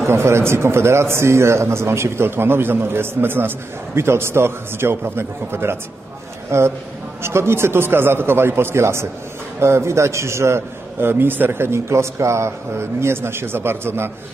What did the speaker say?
Konferencji Konfederacji. Ja nazywam się Witold Tumanowicz, ze mną jest mecenas Witold Stoch z działu prawnego Konfederacji. Szkodnicy Tuska zaatakowali polskie lasy. Widać, że minister Henning Kloska nie zna się za bardzo na